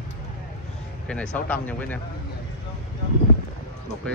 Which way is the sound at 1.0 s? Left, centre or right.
Centre.